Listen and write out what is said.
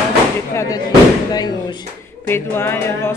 Nosso de cada dia nos dai hoje. Perdoai a vossa